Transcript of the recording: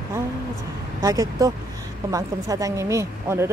자, 가격도 그만큼 사장님이 오늘은.